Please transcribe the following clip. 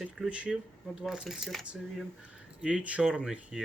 ключів на 20 серцевин. І чорних є.